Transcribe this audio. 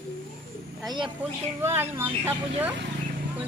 এই যে ফুল তুলবো, আজ মনসা পুজো। ফুল।